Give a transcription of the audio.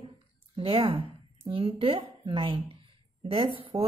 இல்லையா, into 9. Thus 4.